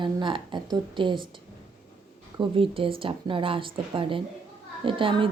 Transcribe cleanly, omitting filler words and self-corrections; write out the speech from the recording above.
রান্না এত টেস্ট, খুবই টেস্ট, আপনারা আসতে পারেন। এটা আমি।